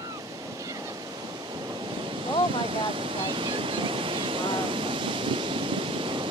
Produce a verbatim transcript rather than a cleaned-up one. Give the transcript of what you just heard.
Oh my God, this guy's beautiful. Wow.